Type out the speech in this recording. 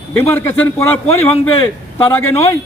Demarcation করার পরই ভাঙবে, তার আগে নয়।